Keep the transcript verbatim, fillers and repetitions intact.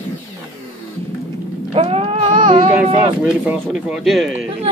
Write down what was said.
He's going fast, really fast, really fast. Yeah.